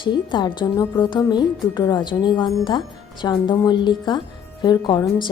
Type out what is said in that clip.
তার জন্য প্রথমেই দুটো রজনীগন্ধা, চন্দ্রমল্লিকা, ফের করমচা।